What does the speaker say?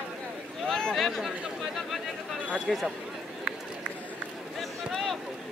आज के हिसाब।